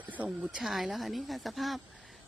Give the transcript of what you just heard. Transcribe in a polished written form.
ส่งบุตรชายแล้วค่ะนี่ค่ะสภาพ